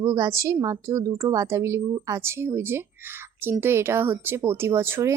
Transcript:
গাছে মাত্র দুটো বাতাবি লেবু আছে ওই যে, কিন্তু এটা হচ্ছে প্রতি বছরে।